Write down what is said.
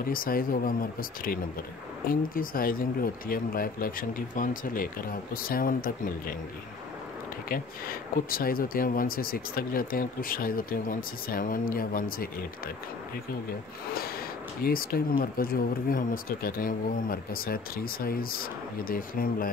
ये साइज़ होगा हमारे पास 3 नंबर। इनकी साइजिंग जो होती है मलाया कलेक्शन की 1 से लेकर आपको 7 तक मिल जाएंगी, ठीक है। कुछ साइज़ होते हैं 1 से 6 तक जाते हैं, कुछ साइज़ होते हैं 1 से 7 या 1 से 8 तक, ठीक हो गया। ये इस टाइम हमारे पास जो ओवरव्यू हम इसका कर रहे हैं वो हमारे पास है 3 साइज़। ये देख लें।